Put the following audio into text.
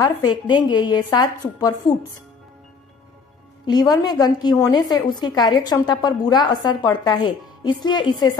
फेंक देंगे ये 7 super foods. Liver में गंदगी होने से उसकी कार्यक्षमता पर बुरा असर पड़ता है, इसलिए इसे।